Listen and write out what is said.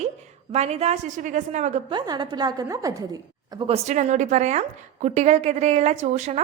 വനിതാ ശിശു വികസന വകുപ്പ് നടപ്പിലാക്കുന്ന പദ്ധതി. അപ്പോൾ ക്വസ്റ്റ്യൻ ഒന്നുകൂടി പറയാം. കുട്ടികൾക്കെതിരെയുള്ള ചൂഷണം.